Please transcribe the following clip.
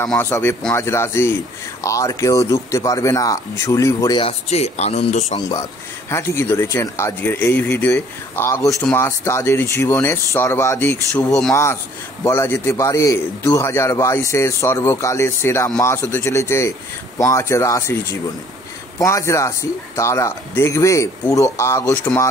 মাস হবে পাঁচ রাশির, আর কেউ রুখতে পারবে না, ঝুলি ভরে আসছে আনন্দ সংবাদ। হ্যাঁ, ঠিকই ধরেছেন, আজকের এই ভিডিওয়ে আগস্ট মাস তাদের জীবনে সর্বাধিক শুভ মাস বলা যেতে পারে। 2022-এর সর্বকালের সেরা মাস হতে চলেছে পাঁচ রাশির জীবনে। পাঁচ রাশি তারা দেখবে পুরো আগস্ট মাস।